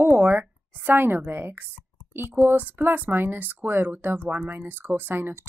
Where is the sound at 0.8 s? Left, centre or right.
Right.